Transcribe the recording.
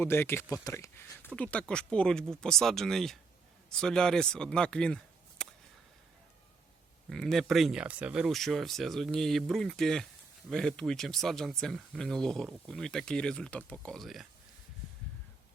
Деяких по три. Ну, тут також поруч був посаджений Соляріс, однак він не прийнявся. Вирощувався з однієї бруньки вегетуючим саджанцем минулого року. Ну і такий результат показує.